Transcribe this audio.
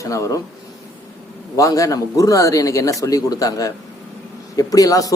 வரும். வாங்க, நம்ம குருநாதர் எனக்கு என்ன சொல்லி கொடுத்தாங்க, எப்படியெல்லாம்.